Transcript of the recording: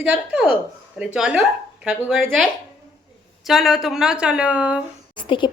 যাবে তো? তাহলে চলো ঠাকুর ঘরে যাই, চলো তোমরাও চলো। থেকে।